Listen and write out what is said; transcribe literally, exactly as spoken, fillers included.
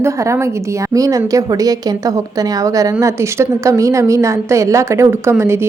ಆರಾಮಾಗಿದೀಯಾ? ಮೀನನ್ಗೆ ಹೊಡೆಯಕ್ಕೆ ಅಂತ ಹೋಗ್ತಾನೆ. ಆವಾಗ ರಂಗನಾಥ್, ಇಷ್ಟೋ ತನಕ ಮೀನಾ ಮೀನಾ ಅಂತ ಎಲ್ಲಾ ಕಡೆ ಹುಡ್ಕೊಂಡ್ ಬಂದಿದ್ದೀಯ.